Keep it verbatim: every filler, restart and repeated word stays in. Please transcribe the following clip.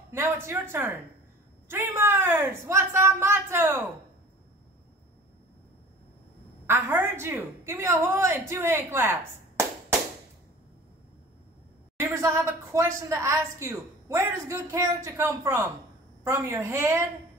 Now it's your turn. Dreamers, what's our motto? I heard you. Give me a hoa and two hand claps. Dreamers, I have a question to ask you. Where does good character come from? From your head?